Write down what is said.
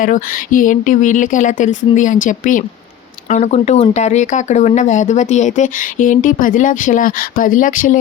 ఏంటి వీళ్ళకి ఎలా తెలిసింది అని చెప్పి అనుకుంటూ ఉంటారు. ఇక అక్కడ ఉన్న వేదవతి అయితే ఏంటి 10 లక్షల 10 లక్షలు?